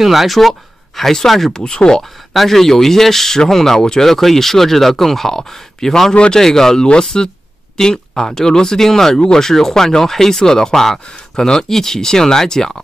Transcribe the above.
来说还算是不错，但是有一些时候呢，我觉得可以设置的更好。比方说这个螺丝钉啊，这个螺丝钉呢，如果是换成黑色的话，可能一体性来讲。